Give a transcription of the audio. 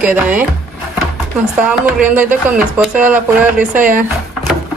Queda, ¿eh? Nos estábamos riendo ahorita con mi esposa, era la pura risa ya.